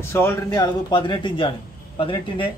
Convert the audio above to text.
ഷോൾഡറിന്റെ അളവ് 18 ഇഞ്ചാണ്. 18-ന്റെ